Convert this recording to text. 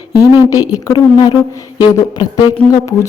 ఈయనేంటి ఇక్కడ ఉన్నారు? ఏదో ప్రత్యేకంగా పూజ.